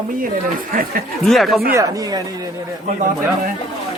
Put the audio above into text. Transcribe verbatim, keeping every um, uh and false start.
มี่เลยเลย เนี่ยเขาเมียนี่ไงนี่นี่นี่นี่ คนรอเต็มเลย